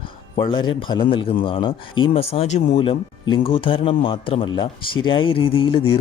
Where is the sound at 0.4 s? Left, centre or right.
Centre.